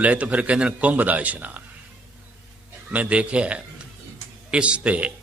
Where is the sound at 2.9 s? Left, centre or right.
Right.